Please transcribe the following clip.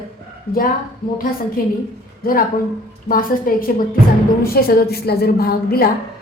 ज्या मोठ्या संख्येने जर आपण 62, 132 आणि 237ला जर भाग दिला.